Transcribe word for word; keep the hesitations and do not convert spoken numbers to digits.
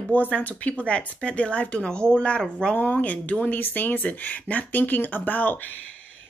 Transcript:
Boils down to people that spent their life doing a whole lot of wrong and doing these things and not thinking about.